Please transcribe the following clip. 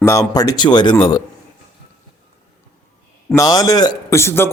നാം പഠിച്ചു വരുന്നത്. 4 വിശുദ്ധ.